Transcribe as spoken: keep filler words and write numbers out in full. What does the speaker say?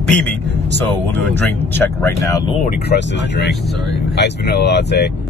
Beaming. So we'll do a drink check right now. Lil already crushed his drink. Sorry. Iced vanilla latte.